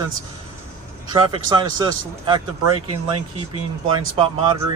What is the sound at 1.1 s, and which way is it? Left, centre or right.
Speech, centre.